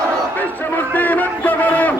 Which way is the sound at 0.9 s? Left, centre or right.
Left.